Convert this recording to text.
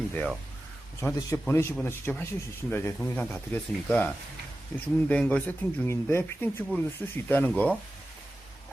돼요. 저한테 직접 보내시거나 직접 하실 수 있습니다. 제가 동영상 다 드렸으니까. 주문된 걸 세팅 중인데 feeding tube로도 쓸 수 있다는 거.